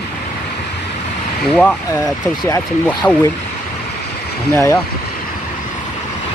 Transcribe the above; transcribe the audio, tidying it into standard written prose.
وتوسعة المحول هنايا.